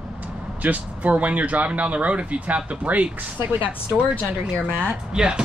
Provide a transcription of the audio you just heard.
Just for when you're driving down the road, if you tap the brakes. It's like we got storage under here, Matt. Yes.